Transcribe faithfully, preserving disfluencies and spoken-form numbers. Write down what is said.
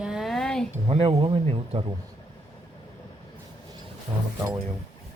મને એવું ગમે નહીં ઉતારવું, જાણતા હોય એવું.